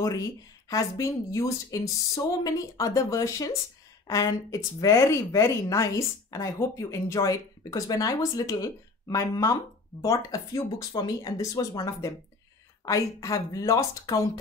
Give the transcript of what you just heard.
Story has been used in so many other versions and it's very, very nice, and I hope you enjoy it because when I was little, my mom bought a few books for me and this was one of them. I have lost count.